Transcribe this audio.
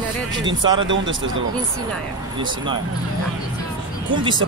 Și din țară de unde sunteți deloc? Din Sinaia. Din Sinaia. Da. Cum vi se